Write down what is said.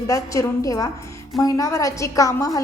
एकदा चिरून ठेवा. महिनाभराची कामं.